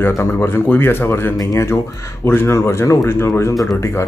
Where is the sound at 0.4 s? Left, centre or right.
Left.